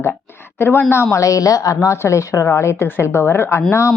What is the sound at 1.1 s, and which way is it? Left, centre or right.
A woman's voice, left.